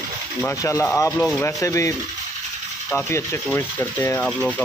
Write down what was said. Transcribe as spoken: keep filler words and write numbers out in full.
माशाल्लाह आप लोग वैसे भी काफ़ी अच्छे कमेंट्स करते हैं, आप लोगों का।